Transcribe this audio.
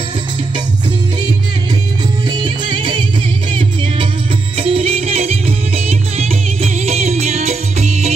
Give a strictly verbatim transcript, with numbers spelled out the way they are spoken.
સુર નર મુનિવર જન્મ્યા, સુર નર મુનિવર જન્મ્યા.